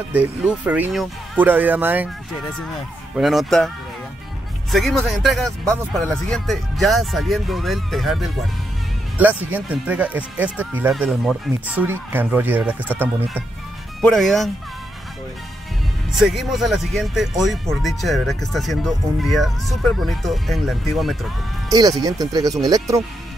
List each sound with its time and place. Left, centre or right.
0.1 s speech: centre
3.2 s speech: centre
16.2 s speech: centre
21.6 s speech: centre